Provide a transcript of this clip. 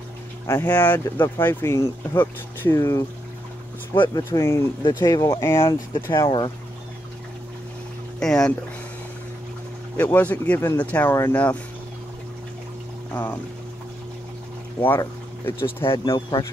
I had the piping hooked to split between the table and the tower, and it wasn't giving the tower enough water. It just had no pressure.